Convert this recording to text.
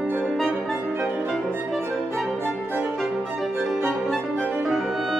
(no speech)